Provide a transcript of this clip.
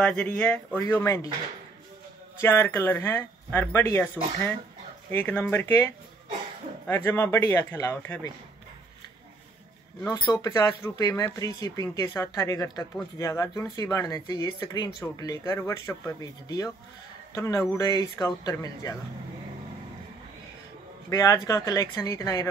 गाजरी है और यो मेहंदी है। चार कलर हैं और बढ़िया सूट हैं, एक नंबर के, और जमा बढ़िया खिलावट है भाई। 950 रुपये में फ्री शिपिंग के साथ थारे घर तक पहुंच जाएगा। जुणसी बाहण ने चाहिए, स्क्रीनशॉट लेकर व्हाट्सएप पर भेज दियो, तुमने उड़े इसका उत्तर मिल जाएगा। भाई आज का कलेक्शन इतना ही।